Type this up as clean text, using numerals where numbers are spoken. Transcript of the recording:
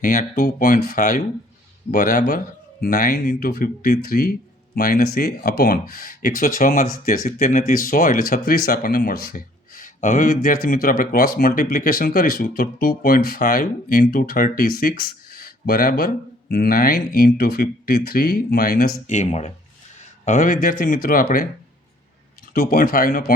અહીંયા 2.5 બરાબર 9 into 53 minus a upon 106માંથી 70, 70 ને 30 100, એટલે 36 આપણને મળશે. હવે વિદ્યાર્થી મિત્રો, આપણે ક્રોસ મલ્ટિપ્લિકેશન કરીશું તો 2.5 into 36 બરાબર 9 into 53 minus a મળે. હવે વિદ્યાર્થી મિત્રો, આપણે 2.5નો.